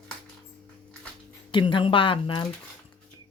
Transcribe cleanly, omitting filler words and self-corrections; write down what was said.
กินทั้งบ้านนะ